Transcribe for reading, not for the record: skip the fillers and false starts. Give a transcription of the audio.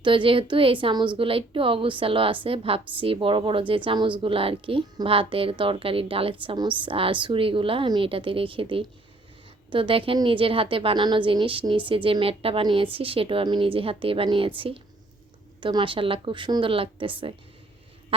তো যেহেতু এই চামচগুলো একটু অগুছালো আছে, ভাবছি বড় বড় যে চামচগুলো আর কি, ভাতের তরকারির ডালের চামচ আর ছুরিগুলো আমি এটাতে রেখে দিই। তো দেখেন নিজের হাতে বানানো জিনিস, নিচে যে ম্যাটটা বানিয়েছি সেটাও আমি নিজে হাতেই বানিয়েছি। তো মাশাআল্লাহ খুব সুন্দর লাগতেছে।